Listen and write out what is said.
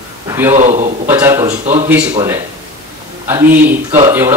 उपचार करू शकतो हे शिकवलं आहे. आणि इतकं एवढं.